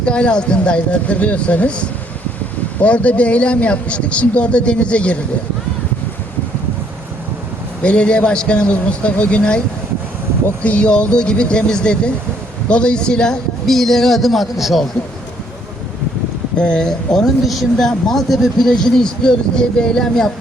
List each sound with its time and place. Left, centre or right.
0.0 s a man's voice: centre
7.8 s speech: centre
10.6 s a man's voice: left; by 14.8 s centre
16.6 s speech: centre
17.4 s speech: centre